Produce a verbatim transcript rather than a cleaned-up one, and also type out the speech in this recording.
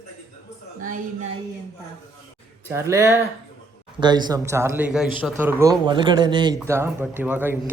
ನಾಯಿ ನಾಯಿ ಅಂತ. ಚಾರ್ಲಿ. ಗೈಸ್, ನಮ್ಮ ಚಾರ್ಲಿ ಈಗ ಇಷ್ಟೊತ್ತವರೆಗೂ ಒಳಗಡೆನೆ ಇದ್ದ, ಬಟ್ ಇವಾಗ.